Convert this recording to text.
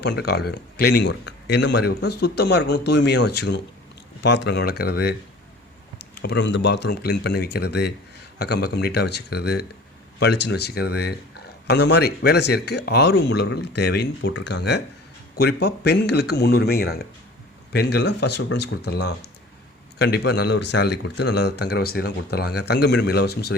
பண்ணுறதுக்கு ஆள் வேணும். க்ளீனிங் ஒர்க் என்ன மாதிரி ஒர்க்னால் சுத்தமாக இருக்கணும், தூய்மையாக வச்சுக்கணும். பாத்திரங்கள் விளக்குறது, அப்புறம் இந்த பாத்ரூம் க்ளீன் பண்ணி வைக்கிறது, அக்கம் பக்கம் நீட்டாக வச்சுக்கிறது, பளிச்சுன்னு வச்சுக்கிறது, அந்த மாதிரி வேலை செய்யறதுக்கு ஆர்வம் உள்ளவர்கள் தேவைன்னு போட்டிருக்காங்க. குறிப்பாக பெண்களுக்கு முன்னுரிமைங்கிறாங்க. பெண்கள்லாம் ஃபஸ்ட் ப்ரிஃபரன்ஸ் கொடுத்துடலாம். கண்டிப்பாக நல்ல ஒரு சேலரி கொடுத்து நல்லா தங்குற வசதியெல்லாம் கொடுத்துட்றாங்க. தங்குமிடம் இலவசம்னு சொல்லி.